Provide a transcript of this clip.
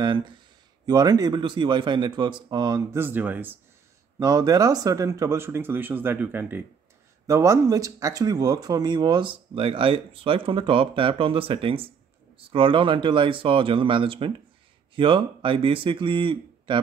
And you aren't able to see Wi-Fi networks on this device. Now there are certain troubleshooting solutions that you can take. The one which actually worked for me was, like, I swiped from the top, tapped on the settings, scrolled down until I saw general management. Here I basically tapped